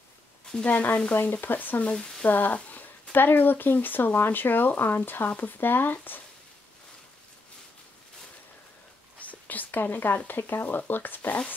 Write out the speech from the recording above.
Then I'm going to put some of the better looking cilantro on top of that. So just kind of got to pick out what looks best.